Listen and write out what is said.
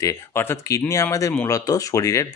অর্থাৎ কিডনি আমাদের মূলত শরীরের।